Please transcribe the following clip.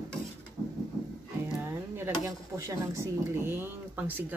Ayan, nilagyan ko po siya ng siling pangsigang.